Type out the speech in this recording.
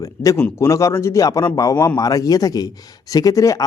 দেখুন, কোনো কারণে যদি আপনার বাবা মা মারা গিয়ে থাকে, সেক্ষেত্রে।